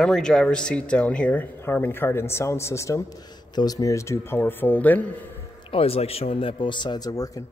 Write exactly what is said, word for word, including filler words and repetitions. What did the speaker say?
Memory driver's seat down here, Harman Kardon sound system. Those mirrors do power fold in. Always like showing that both sides are working.